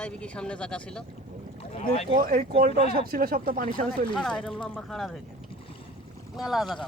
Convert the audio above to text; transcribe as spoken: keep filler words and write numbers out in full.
কি সামনে জায়গা ছিল। এই ক- এই কল টল সব ছিল, সব তো পানির সাথে চলে গেছে। খাড়া এরকম লম্বা খাড়া হয়ে মেলা জায়গা।